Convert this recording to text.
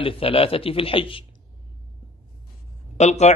الثلاثة في الحج.